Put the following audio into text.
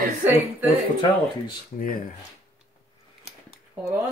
Same thing. With fatalities. Yeah. Hold on.